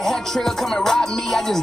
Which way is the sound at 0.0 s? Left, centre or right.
Centre.